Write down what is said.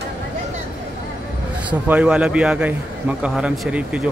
सफाई वाला भी आ गए। मक्का हरम शरीफ के जो।